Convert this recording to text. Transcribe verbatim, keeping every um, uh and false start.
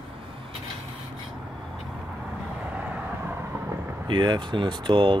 You have to install.